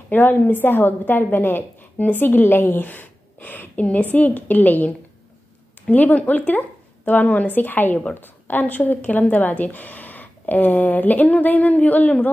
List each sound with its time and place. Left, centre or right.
0.1 s a woman's voice: left